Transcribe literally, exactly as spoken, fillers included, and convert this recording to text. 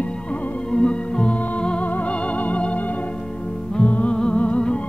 Comme cor.